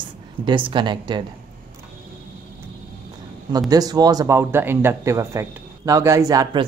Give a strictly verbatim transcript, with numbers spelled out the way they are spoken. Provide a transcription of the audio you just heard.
Disconnected. Now this was about the inductive effect. Now guys, at present